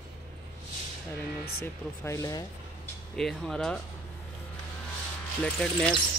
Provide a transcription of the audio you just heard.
हर angle से profile है। ये हमारा प्लेटेड मैश।